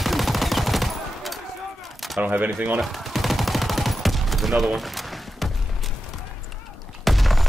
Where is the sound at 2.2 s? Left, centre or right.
Right.